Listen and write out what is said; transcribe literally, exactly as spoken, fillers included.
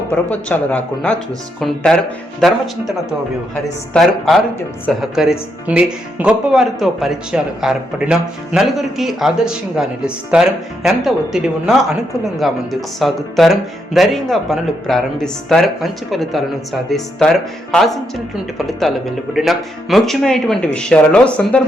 పొరపచ్చాలు రాకుండా చూసుకుంటారు. ధర్మచింతనతో వ్యవహరిస్తారు. ఆరోగ్యం సహకరిస్తుంది. గొప్పవారితో పరిచయాలు ఏర్పడిన నలుగురికి ఆదర్శంగా నిలుస్తారు. ఎంత ఒత్తిడి ఉన్నా అనుకూలంగా ముందుకు సాగుతారు. ధైర్యంగా పనులు ప్రారంభిస్తారు. మంచి ఫలితాలను సాధిస్తారు. ఆశించినటువంటి ఫలితాలు వెలువడిన ముఖ్యమైనటువంటి విషయాలలో సందర్భ.